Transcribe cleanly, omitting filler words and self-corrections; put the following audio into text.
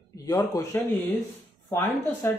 Your question is find the set.